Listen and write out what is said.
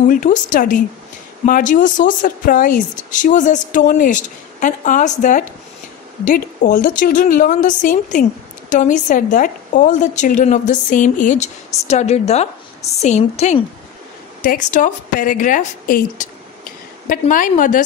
To study. Margie was so surprised. She was astonished and asked that, did all the children learn the same thing? Tommy said that all the children of the same age studied the same thing. Text of paragraph 8. But my mother